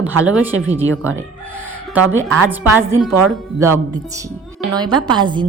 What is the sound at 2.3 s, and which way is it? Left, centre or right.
A woman's voice, centre.